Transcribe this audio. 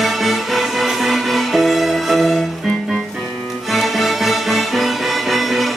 (no speech)